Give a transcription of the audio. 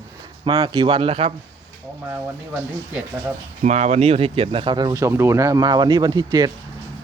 มากี่วันแล้วครับ ผมมาวันนี้วันที่7แล้วครับ มาวันนี้วันที่7นะครับท่านผู้ชมดูนะ มาวันนี้วันที่7